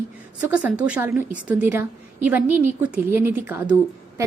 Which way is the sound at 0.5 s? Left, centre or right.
Centre.